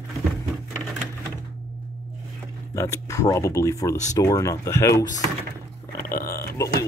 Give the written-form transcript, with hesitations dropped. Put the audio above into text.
That's probably for the store, not the house. But we